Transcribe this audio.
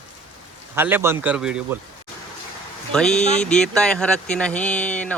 હાલે બંધ કર વિડીયો, બોલ ભાઈ. દેતાય હરકતી નહીં ને.